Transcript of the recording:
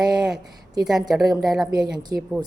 รกที่ท่านจะเริ่มได้รับเบี้ยยังชีพผู้